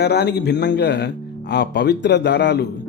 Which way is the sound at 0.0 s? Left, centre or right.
Left.